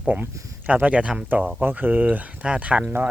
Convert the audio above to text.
ผมคาดว่าจะทำต่อก็คือถ้าทันเนาะ